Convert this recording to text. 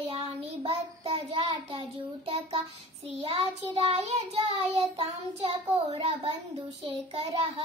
निबद्धजाटजूटक श्रियाचिराय जायतां चकोरबन्धुशेखरः।